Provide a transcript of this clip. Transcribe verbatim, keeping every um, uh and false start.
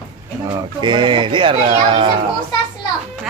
Okay, di ara. Sa pusas lang.